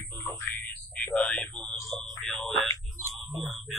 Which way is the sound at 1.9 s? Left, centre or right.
Centre.